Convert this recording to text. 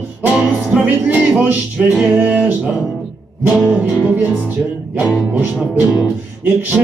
On sprawiedliwość wymierza. No i powiedzcie, jak można było nie.